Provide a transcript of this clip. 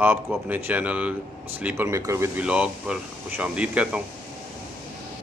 आपको अपने channel sleeper maker with vlog पर खुशामदीद कहता हूँ।